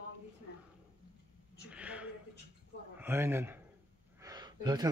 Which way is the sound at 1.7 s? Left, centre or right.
Centre.